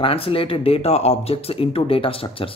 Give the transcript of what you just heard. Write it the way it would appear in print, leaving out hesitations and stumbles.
Translate data objects into data structures.